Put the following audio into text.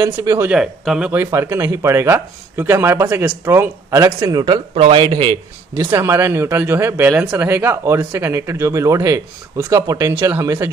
भी हो जाए तो हमें कोई फर्क नहीं पड़ेगा, क्योंकि हमारे पास एक स्ट्रॉन्ग अलग से न्यूट्रल प्रोवाइड है, जिससे हमारा न्यूट्रल जो है बैलेंस रहेगा और इससे कनेक्टेड जो भी लोड है उसका पोटेंशियल हमेशा।